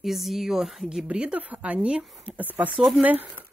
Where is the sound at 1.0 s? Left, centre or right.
Right.